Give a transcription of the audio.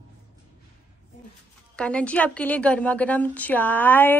कान्हा जी आपके लिए गर्मा गर्म चाय।